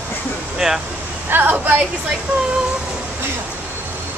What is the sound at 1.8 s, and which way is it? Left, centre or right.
Speech, right.